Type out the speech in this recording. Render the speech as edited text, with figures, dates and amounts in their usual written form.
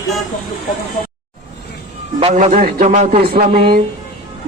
Bangladesh জামায়াতে ইসলামী।